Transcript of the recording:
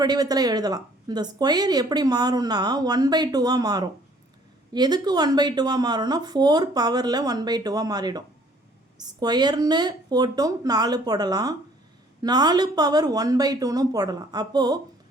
வடிவத்தில் எழுதலாம். இந்த ஸ்கொயர் எப்படி மாறும்னா 1/2வாக மாறும். எதுக்கு 1/2வாக மாறும்னா 4 பவரில் 1/2வாக மாறிடும். ஸ்கொயர்னு போட்டும் 4 போடலாம், 4 பவர் 1/2ன்னு போடலாம். அப்போது